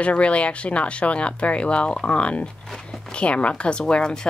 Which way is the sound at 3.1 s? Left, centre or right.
Left.